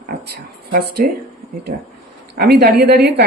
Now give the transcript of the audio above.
আচ্ছা, ফার্স্টে এটা আমি দাঁড়িয়ে দাঁড়িয়ে।